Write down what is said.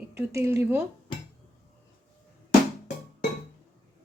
একটু তেল দিব।